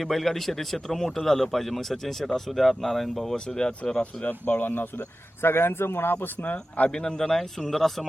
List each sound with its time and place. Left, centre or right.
0.0 s speech: centre
3.3 s speech: centre
4.0 s speech: left
4.4 s speech: left
6.4 s speech: left
6.9 s speech: centre